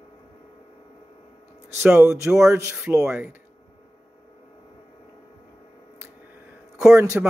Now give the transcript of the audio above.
So George Floyd, according to